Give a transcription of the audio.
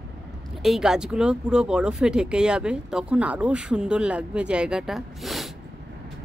এই গাছগুলো পুরো বরফে ঢেকে যাবে, তখন আরও সুন্দর লাগবে জায়গাটা।